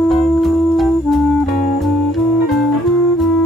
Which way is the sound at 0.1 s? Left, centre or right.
Centre.